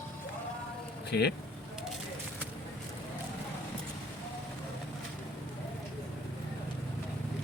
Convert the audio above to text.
Okay.